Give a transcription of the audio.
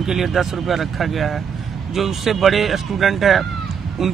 उनके लिए 10 रुपया रखा गया है। जो उससे बड़े स्टूडेंट है।